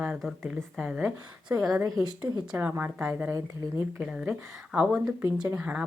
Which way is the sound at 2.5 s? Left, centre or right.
Right.